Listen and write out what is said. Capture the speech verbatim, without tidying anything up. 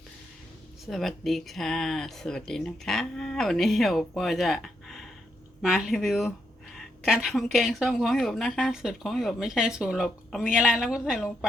สวัสดีค่ะ สวัสดีนะคะ วันนี้โยบก็จะ มารีวิว การทำแกงส้มของหยบนะคะ สูตรของหยบไม่ใช่สูตรหรอกมีอะไรเราก็ใส่ลงไป